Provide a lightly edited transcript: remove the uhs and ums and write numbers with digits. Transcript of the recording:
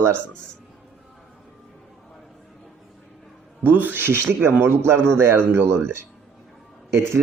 Sağlarsınız. Buz şişlik ve morluklarda da yardımcı olabilir. Etkili.